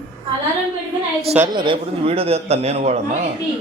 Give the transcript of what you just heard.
Alarm పెట్టుకుని 5. సర్లే, రేపు నుంచి వీడియో తీస్తాను నేను కూడా.